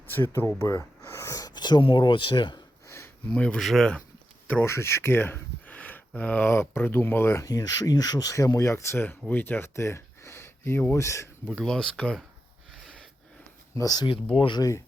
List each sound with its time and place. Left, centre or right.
0.1 s speech: left
2.8 s a sound: left
3.2 s speech: centre
3.6 s speech: centre
4.6 s speech: left
6.5 s speech: left
7.4 s speech: left
11.5 s speech: centre
13.7 s speech: left